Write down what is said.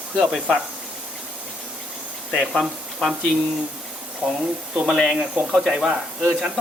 เพื่อเอาไปฟัก แต่ความจริงของตัวแมลงคงเข้าใจว่าเออฉัน